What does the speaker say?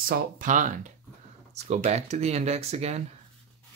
Salt Pond. Let's go back to the index again.